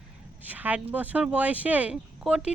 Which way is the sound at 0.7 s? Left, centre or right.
Right.